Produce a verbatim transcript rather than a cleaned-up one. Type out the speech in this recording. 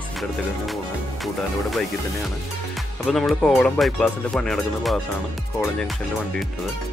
അടുത്തേക്ക് തന്നെ പോകുന്നത്. കൂട്ടുകാരന്റെ കൂടെ ബൈക്കിൽ തന്നെയാണ്. അപ്പോൾ നമ്മൾ കോവളം ബൈപ്പാസിന്റെ പണി നടക്കുന്ന ഭാഗത്താണ് കോവളം ജംഗ്ഷനിൽ വണ്ടി ഇട്ടത്.